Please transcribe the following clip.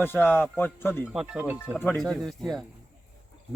બસ આ 5-6 દિવસ. 5-6 દિવસ. અઠવાડિયું થયું. દિવસ થયા.